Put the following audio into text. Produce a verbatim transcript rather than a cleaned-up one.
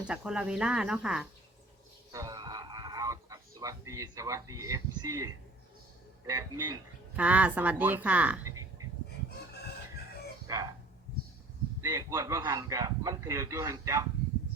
จากคนละเวลาเนาะค่ะ เออเอาครับสวัสดีสวัสดี FC แอดมิน ค่ะ สวัสดีค่ะ ก็เลขกวดว่าหันก็มันถืออยู่หันจับ